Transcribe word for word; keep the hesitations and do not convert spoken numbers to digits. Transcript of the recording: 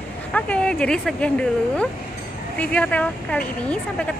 Oke, jadi sekian dulu review hotel kali ini. Sampai ketemu.